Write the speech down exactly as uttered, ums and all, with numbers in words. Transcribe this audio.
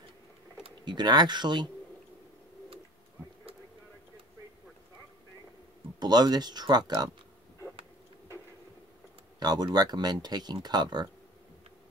You can actually blow this truck up. I would recommend taking cover.